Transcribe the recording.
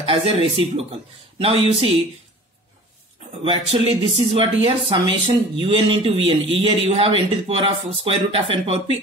As a reciprocal. Now you see, actually this is what here summation un into vn. Here you have n to the power of square root of n power p.